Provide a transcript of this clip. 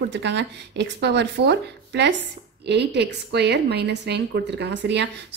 கொடுத்துருக்காங்க? X power 4 plus 8x square minus 9 கொடுத்துருக்காங்க, சரியா?